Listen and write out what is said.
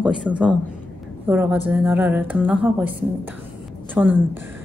있어서 여러 가지 나라를 담당하고 있습니다. 저는.